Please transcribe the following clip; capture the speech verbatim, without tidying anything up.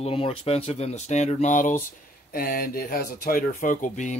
A little more expensive than the standard models, and it has a tighter focal beam.